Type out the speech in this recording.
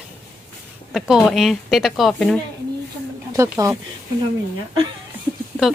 ตะกร้อแอเตะตะกร้อเป็นไหม อันนี้ ทดสอบ มันทำอย่างเงี้ย ทด